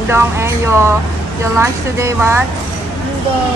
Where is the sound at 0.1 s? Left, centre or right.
Centre.